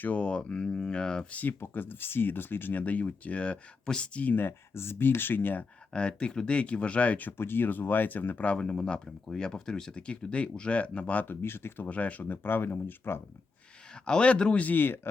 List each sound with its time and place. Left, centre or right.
0.0 s speech: left
1.3 s speech: left
1.6 s speech: left
2.8 s speech: left
4.4 s speech: left
5.9 s speech: centre
7.3 s speech: left
8.4 s speech: centre
11.3 s speech: left
11.9 s speech: left
12.3 s speech: left
14.0 s speech: centre
14.6 s speech: left